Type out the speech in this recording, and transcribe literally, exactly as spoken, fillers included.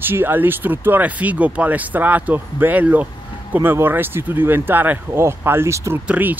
All'istruttore figo, palestrato, bello, come vorresti tu diventare, o all'istruttrice.